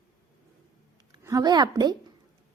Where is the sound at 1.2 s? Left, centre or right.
Centre.